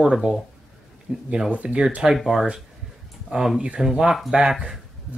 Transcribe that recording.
Portable, you know, with the geared tight bars, you can lock back